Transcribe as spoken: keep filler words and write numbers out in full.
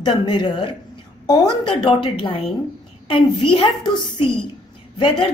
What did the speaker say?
The mirror on the dotted line and we have to see whether